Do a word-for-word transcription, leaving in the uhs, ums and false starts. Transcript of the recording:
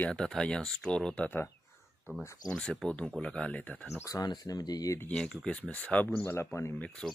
आता था, यहाँ स्टोर होता था, तो मैं सुकून से पौधों को लगा लेता था। नुकसान इसने मुझे ये दिए हैं क्योंकि इसमें साबुन वाला पानी मिक्स हो।